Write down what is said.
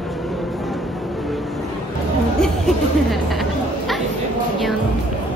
안녕.